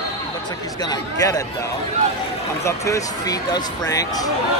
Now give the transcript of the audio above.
Looks like he's going to get it, though. Comes up to his feet, does Franks.